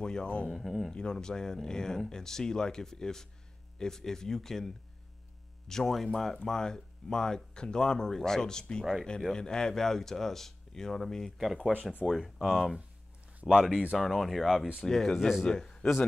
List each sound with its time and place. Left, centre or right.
0.0 s speech: centre
0.5 s speech: centre
11.3 s speech: centre